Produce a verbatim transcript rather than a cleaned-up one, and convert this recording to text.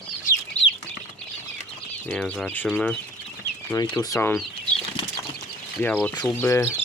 Nie wiem, zobaczymy. No i tu są białoczuby.